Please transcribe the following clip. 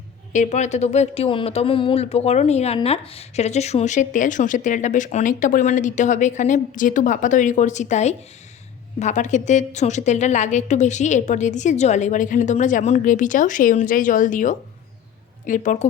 এরপর এতে দেবো একটি অন্যতম মূল উপকরণ এই রান্নার, সেটা হচ্ছে সর্ষের তেল। সর্ষের তেলটা বেশ অনেকটা পরিমাণে দিতে হবে এখানে, যেহেতু ভাপা তৈরি করছি তাই ভাপার ক্ষেত্রে সর্ষের তেলটা লাগে একটু বেশি। এরপর দিয়ে দিচ্ছি জল। এবার এখানে তোমরা যেমন গ্রেভি চাও সেই অনুযায়ী জল দিও। এরপর খুব